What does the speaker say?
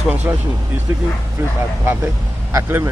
Construction is taking place at Have, Akleme.